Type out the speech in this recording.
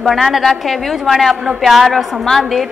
बनाने राखे, व्यूज वाने अपनो प्यार और सम्मान दे।